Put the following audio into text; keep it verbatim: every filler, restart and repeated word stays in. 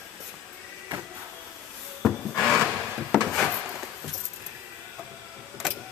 (no speech)